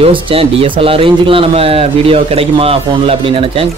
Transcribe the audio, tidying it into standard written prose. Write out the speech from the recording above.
யோசித்தேன், DSLR ரேஞ்சுக்கெலாம் நம்ம video கிடைக்குமா ஃபோனில் அப்படின்னு நினச்சேன்.